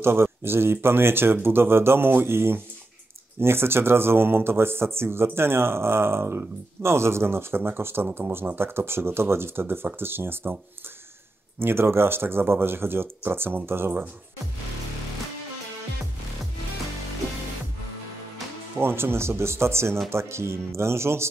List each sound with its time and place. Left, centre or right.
0.0 s speech: right
11.6 s speech: right
18.8 s speech: right